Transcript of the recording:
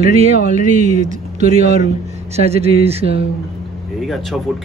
Already है, already तुरी और साजरी। यही अच्छा फूड।